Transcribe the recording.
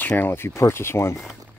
Channel if you purchase one.